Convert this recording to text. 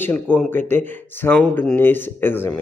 को हम कहते हैं साउंडनेस एग्जामिनेशन।